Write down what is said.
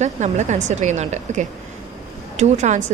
നമ്മൾ കൺസിഡർ ചെയ്യുന്നുണ്ട്. Okay, to.